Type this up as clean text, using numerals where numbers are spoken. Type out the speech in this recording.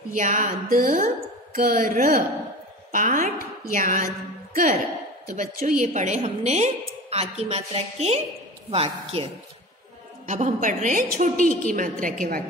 याद कर, पाठ याद कर। तो बच्चों ये पढ़े हमने आ की मात्रा के वाक्य। अब हम पढ़ रहे हैं छोटी ई की मात्रा के वाक्य।